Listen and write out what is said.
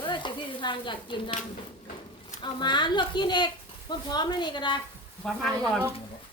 อเจ้าที่ทางอยากกินนำเอามาเลือกกินเองพร้อมๆนั่นนี่ก็ได้ ฟังก่อน